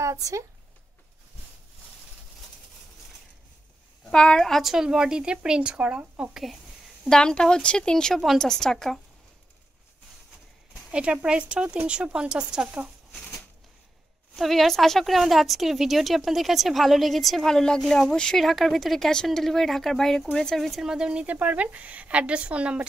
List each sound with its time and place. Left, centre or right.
0.0 s speech: right
4.1 s a woman's voice: centre
4.5 s speech: centre
4.7 s a woman's voice: centre
7.1 s a woman's voice: centre
10.9 s a woman's voice: right
14.3 s a woman's voice: centre
18.4 s speech: centre
20.8 s a woman's voice: centre